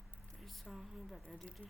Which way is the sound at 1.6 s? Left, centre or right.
Left.